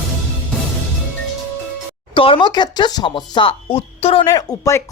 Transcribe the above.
কর্মক্ষেত্রে সমস্যা, উত্তরণের উপায়।